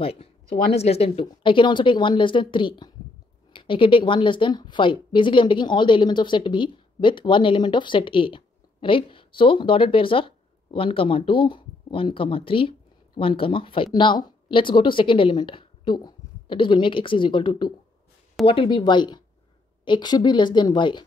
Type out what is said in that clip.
Y. So 1 is less than 2. I can also take 1 less than 3. I can take 1 less than 5. Basically, I'm taking all the elements of set B with one element of set A, right? So the ordered pairs are 1 comma 2, 1 comma 3, 1 comma 5. Now let's go to second element, 2. That is, we'll make x is equal to 2. What will be y? X should be less than y.